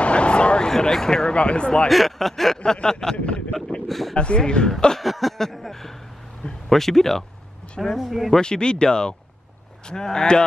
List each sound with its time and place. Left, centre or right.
0.0 s a sound: left
0.7 s speech: centre
1.3 s speech: left
1.9 s speech: centre
2.6 s speech: centre
3.8 s speech: centre
4.1 s speech: left
5.0 s speech: centre
5.4 s a sound: centre
6.7 s speech: centre
8.4 s speech: left